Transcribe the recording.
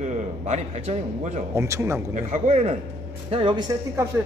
많이 발전이 온 거죠. 엄청난 거네. 과거에는 그냥 여기 세팅 값에.